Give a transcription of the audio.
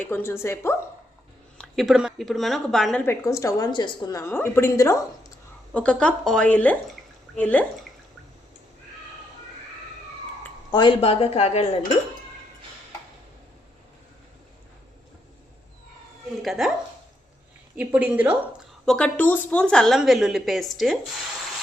కొంచెం సేపు. ఇప్పుడు మనం ఒక బాండలు పెట్టుకొని స్టవ్ ఆన్ చేసుకుందాము. ఇప్పుడు ఇందులో ఒక cup oil బాగా కాగలండి. కదా. ఇప్పుడు ఇందులో ఒక 2 స్పూన్స్ అల్లం వెల్లుల్లి పేస్ట్.